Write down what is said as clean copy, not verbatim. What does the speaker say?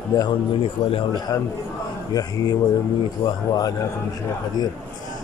له الملك وله الحمد، يحيي ويميت وهو على كل شيء قدير.